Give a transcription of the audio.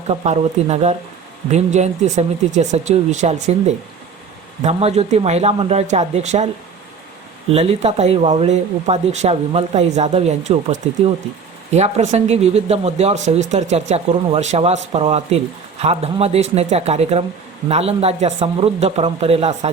पार्वती नगर भीमजयंती समितीचे सचिव विशाल शिंदे, धम्मज्योती महिला मंडळाच्या अध्यक्षा ललिताताई वावळे, उपाध्यक्षा विमलताई जाधव यांची उपस्थिती होती. या प्रसंगी विविध मुद्द्यावर सविस्तर चर्चा करून वर्षावास पर्वातील हा धम्मदेशनेचा कार्यक्रम नालंदाच्या समृद्ध परंपरेला.